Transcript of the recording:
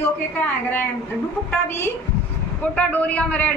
के क्या करें, दुपट्टा भी कोटा डोरिया में।